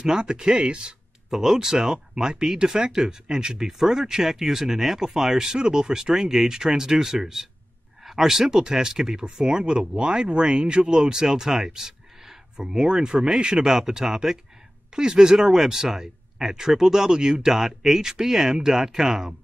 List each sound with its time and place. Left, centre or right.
0.0 s speech: centre
1.3 s speech: centre
15.3 s speech: centre